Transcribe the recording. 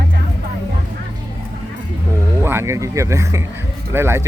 โอ้โหอาหารกันกินเพียบเลย หลายๆ